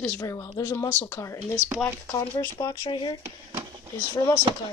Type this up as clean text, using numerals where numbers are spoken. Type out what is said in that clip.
This very well. There's a muscle car, and this black Converse box right here is for muscle cars.